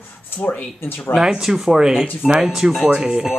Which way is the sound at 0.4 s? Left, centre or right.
Left.